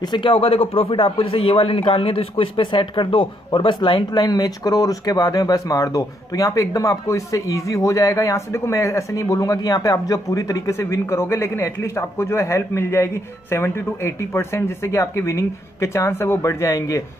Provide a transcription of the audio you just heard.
इससे क्या होगा, देखो प्रॉफिट आपको जैसे ये वाले निकालनी है तो इसको इस पे सेट कर दो और बस line to line match करो और उसके बाद में बस मार दो। तो यहाँ पे एकदम आपको इससे ईजी हो जाएगा। यहाँ से देखो मैं ऐसे नहीं बोलूंगा कि यहाँ पे आप जो पूरी तरीके से विन करोगे, लेकिन एटलीस्ट आपको जो है हेल्प मिल जाएगी 70 to 80%, जिससे कि आपके विनिंग के चांस है वो बढ़ जाएंगे।